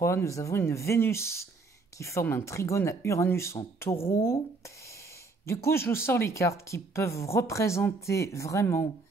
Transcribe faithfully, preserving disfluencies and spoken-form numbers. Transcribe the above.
Nous avons une Vénus qui forme un trigone à Uranus en taureau. Du coup, je vous sors les cartes qui peuvent représenter vraiment.